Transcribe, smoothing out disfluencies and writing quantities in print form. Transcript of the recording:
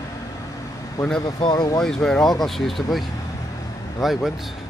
We're never far away is where Argos used to be. They went.